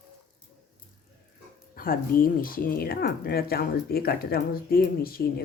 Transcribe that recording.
হাত দিয়ে মিশিয়ে নিলাম। আপনারা চামচ দিয়ে, কাঁটা চামচ দিয়ে মিশিয়ে নেবেন।